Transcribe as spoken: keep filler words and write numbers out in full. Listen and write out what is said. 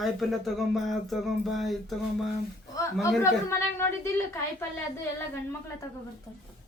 ಕಾಯಿ ಪಲ್ಯ ತಗೊಂಬ, ಅದ್ ತಗೊಂಬ, ಇದು ತಗೊಂಬ ಅಂತ. ಒಬ್ರೊಬ್ರ ಮನ್ಯಾಗ ನೋಡಿದ್ದಿಲ್ಲ, ಕಾಯಿ ಪಲ್ಯ ಅದು ಎಲ್ಲ ಗಂಡ್ ಮಕ್ಳ ತಗೊಬರ್ತಾರೆ.